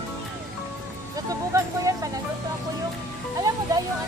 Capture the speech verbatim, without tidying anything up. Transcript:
Nasubukan ko yan ba? Nagluto ako yung, alam mo dahil yung